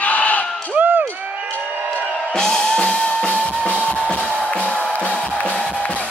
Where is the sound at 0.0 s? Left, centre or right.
Left.